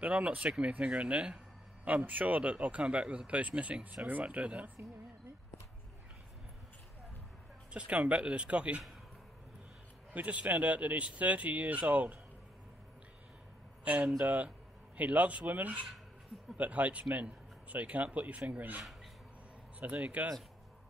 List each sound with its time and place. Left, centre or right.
0.0 s speech: right
7.7 s speech: centre
10.1 s speech: right
13.9 s speech: right
19.8 s speech: right